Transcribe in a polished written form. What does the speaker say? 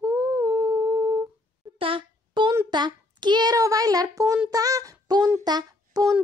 Punta, punta, quiero bailar punta, punta, punta.